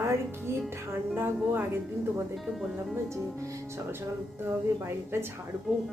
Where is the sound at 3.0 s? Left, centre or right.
Right.